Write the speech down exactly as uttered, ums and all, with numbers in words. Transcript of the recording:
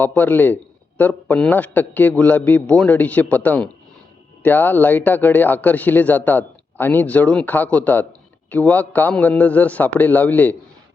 वापरले तर पन्नास टक्के गुलाबी बोंडअळीचे पतंग त्या लाईटाकडे आकर्षिले जातात आणि जळून खाक होतात किंवा कामगंध जर सापळे लावले.